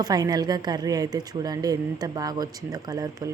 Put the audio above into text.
ఫైనల్గా కర్రీ అయితే చూడండి ఎంత బాగా వచ్చిందో కలర్ఫుల్.